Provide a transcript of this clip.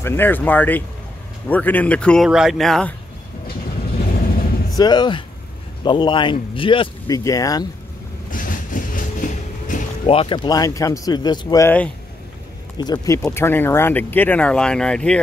And there's Marty working in the cool right now. So the line just began. Walk-up line comes through this way. These are people turning around to get in our line right here.